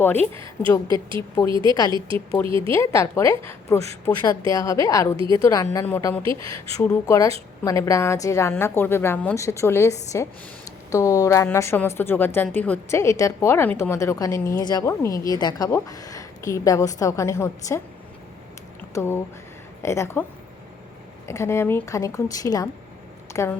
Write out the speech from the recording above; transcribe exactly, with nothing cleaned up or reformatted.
পরই যজ্ঞের টিপ পরিয়ে দিয়ে, কালির টিপ পরিয়ে দিয়ে তারপরে প্রসাদ দেওয়া হবে। আর ওদিকে তো রান্নার মোটামুটি শুরু করা, মানে যে রান্না করবে ব্রাহ্মণ সে চলে এসছে, তো রান্নার সমস্ত জোগাড়জান্তি হচ্ছে। এটার পর আমি তোমাদের ওখানে নিয়ে যাব, নিয়ে গিয়ে দেখাবো কি ব্যবস্থা ওখানে হচ্ছে। তো এই দেখো, এখানে আমি খানিকক্ষণ ছিলাম, কারণ।